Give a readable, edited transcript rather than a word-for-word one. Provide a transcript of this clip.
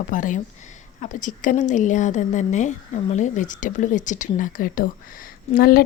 പറയും. അപ്പോൾ ചിക്കനൊന്നും ഇല്ലാതെ തന്നെ നമ്മൾ വെജിറ്റബിൾ വെച്ചിട്ടുണ്ടാക്കുക കേട്ടോ. നല്ല.